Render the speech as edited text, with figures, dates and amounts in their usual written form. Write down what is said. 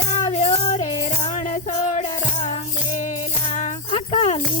આવ્યો રે રણછોડ રંગીલા. અકાલી.